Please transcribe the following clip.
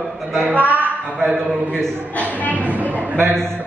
Tentang apa itu melukis. Next.